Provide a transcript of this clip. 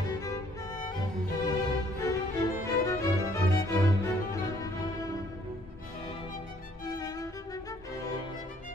(no speech)